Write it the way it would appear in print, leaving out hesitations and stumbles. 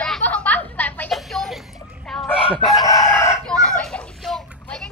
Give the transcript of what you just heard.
Có thông báo các bạn phải nhấn chuông. Sao? Chuông phải nhấn chuông. Phải nhấn.